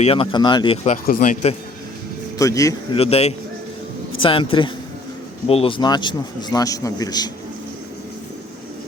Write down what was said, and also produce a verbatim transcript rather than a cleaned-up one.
Є на каналі, їх легко знайти. Тоді людей в центрі було значно, значно більше.